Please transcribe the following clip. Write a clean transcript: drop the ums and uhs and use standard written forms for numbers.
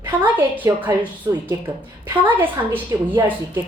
편하게 기억할 수 있게끔, 편하게 상기시키고 이해할 수 있게끔.